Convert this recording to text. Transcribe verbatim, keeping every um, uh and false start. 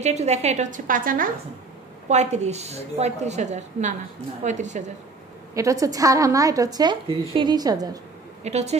এটা একটু দেখা, এটা হচ্ছে পাঁচ আনা পঁয়ত্রিশ, পঁয়ত্রিশ হাজার, না না পঁয়ত্রিশ হাজার। এটা হচ্ছে চার আনা, এটা হচ্ছে তিরিশ হাজার। এটা হচ্ছে।